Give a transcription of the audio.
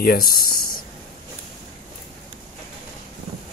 Yes.